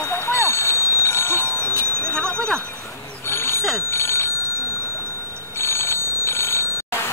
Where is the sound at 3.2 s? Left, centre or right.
Left.